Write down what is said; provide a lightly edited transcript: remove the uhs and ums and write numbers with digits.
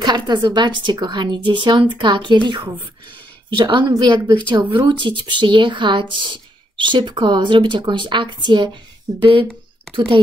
Karta, zobaczcie, kochani, dziesiątka kielichów, że on jakby chciał wrócić, przyjechać, szybko zrobić jakąś akcję, by tutaj